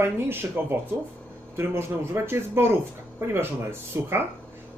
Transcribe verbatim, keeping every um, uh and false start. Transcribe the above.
Najfajniejszych owoców, które można używać, jest borówka, ponieważ ona jest sucha.